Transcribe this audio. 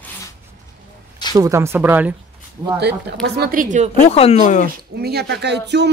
Что вы там собрали? Вот это, посмотрите. Кухонную. У меня такая темная.